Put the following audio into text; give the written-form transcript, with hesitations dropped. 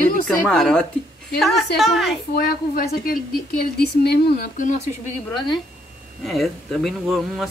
De camarote. Eu não sei como foi a conversa que ele disse mesmo não, porque eu não assisto Big Brother, né? É, também não.